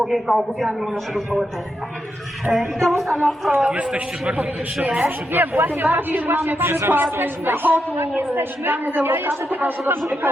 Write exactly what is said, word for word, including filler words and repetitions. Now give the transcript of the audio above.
Człowieka, ogłupianiu naszego społeczeństwa. E, I temu stanowczo musimy Jesteście bardzo potrzebni powiedzieć nie. przy Tym bardziej, że mamy przykłady z Zachodu, dane z Eurostatu to bardzo dobrze.